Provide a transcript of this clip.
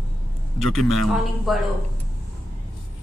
जो कि मैं हूँ। অনেক বড়।